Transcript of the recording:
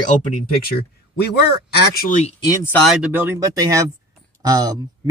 Opening picture. We were actually inside the building, but they have